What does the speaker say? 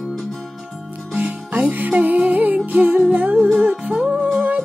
I thank you, Lord, for